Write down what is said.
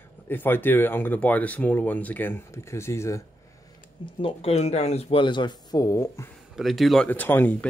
If I do it, I'm going to buy the smaller ones again, because these are not going down as well as I thought, but they do like the tiny bit.